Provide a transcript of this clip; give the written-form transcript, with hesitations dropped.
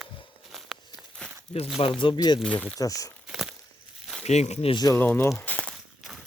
Jest bardzo biednie, chociaż pięknie zielono.